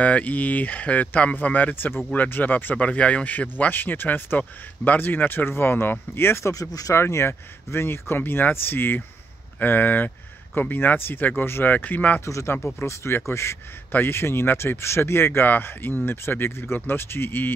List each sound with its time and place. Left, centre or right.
0.0 s speech: left
6.5 s speech: left
7.0 s speech: left
12.3 s a man's voice: left